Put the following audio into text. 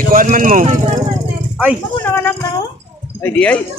Kuan man mo. Ay. Ako nanganak na oh. Ay di ay.